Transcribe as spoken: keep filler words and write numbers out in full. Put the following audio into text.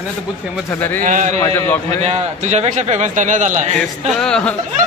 तर बहुत फेमस झाला रे माझ्या ब्लॉग मध्ये. तुझ्यापेक्षा फेमस धन्या झाला. तेच तर.